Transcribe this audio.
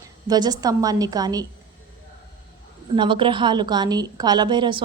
ధ్వజస్తంభాన్ని కానీ, నవగ్రహాలు కానీ, కాలభైరవ.